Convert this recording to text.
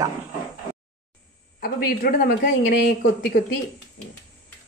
അപ്പോൾ ബീട്രൂട്ട് നമുക്ക് ഇങ്ങനെ കൊത്തി കൊത്തി.